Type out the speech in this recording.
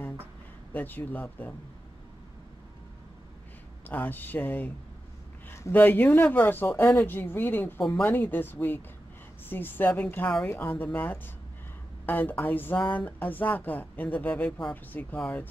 That you love them. Ashe. The universal energy reading for money this week. See 7 Kari on the mat and Izan Azaka in the Veve Prophecy cards.